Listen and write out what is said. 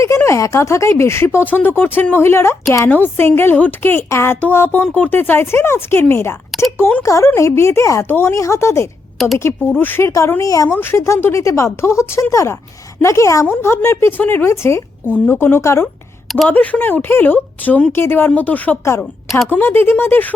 কেন একা থাকাই বেশি পছন্দ করছেন মহিলারা? কেন সিঙ্গেলহুডকে এত আপন করতে চাইছেন আজকের মেয়েরা? ঠিক কোন কারণে বিয়েতে এত অনীহা তাদের? তবে কি পুরুষের কারণেই এমন সিদ্ধান্ত নিতে বাধ্য হচ্ছেন তারা, নাকি এমন ভাবনার পিছনে রয়েছে অন্য কোনো কারণ? গবেষণায় উঠে এলো চমকে দেওয়ার মতো সব কারণ। ঠাকুমা দিদিমাদের।